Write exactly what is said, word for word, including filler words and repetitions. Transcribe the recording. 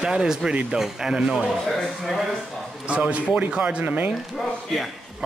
That is pretty dope and annoying. So it's forty cards in the main? Yeah.